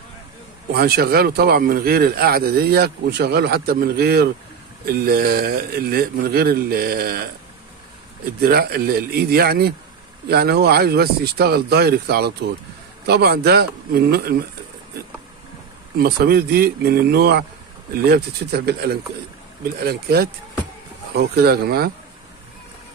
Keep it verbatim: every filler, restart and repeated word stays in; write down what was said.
وهنشغله طبعا من غير القاعدة ديك، ونشغله حتى من غير ال ال من غير ال الدراع ال- الايد يعني يعني هو عايز بس يشتغل direct على طول. طبعا ده من نوع- المسامير دي من النوع اللي هي بتتفتح بالألنك بالألنكات اهو كده يا جماعة.